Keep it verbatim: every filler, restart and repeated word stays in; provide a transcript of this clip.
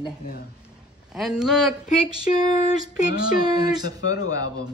Yeah. And look, pictures, pictures. Oh, and it's a photo album.